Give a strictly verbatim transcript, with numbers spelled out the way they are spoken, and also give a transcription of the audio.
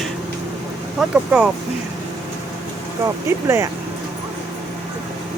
ทอดกรอบๆกรอบกิ๊บเลยอ่ะ